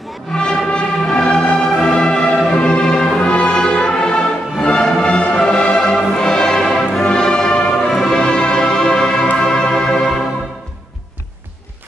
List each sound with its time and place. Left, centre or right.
0.4 s music: centre